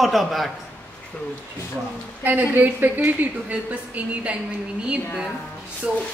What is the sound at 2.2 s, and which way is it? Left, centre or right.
A woman's voice, right.